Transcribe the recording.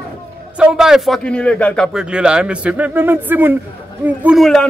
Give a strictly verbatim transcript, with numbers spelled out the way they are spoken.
Se yon bagay fucking ilegal k ap regle la, hein, mesye. Men, men, men ti moun, pou nou la.